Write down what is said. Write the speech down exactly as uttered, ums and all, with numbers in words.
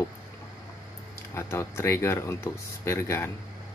Atau trigger untuk spear gun.